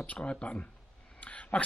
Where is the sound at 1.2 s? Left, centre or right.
Left.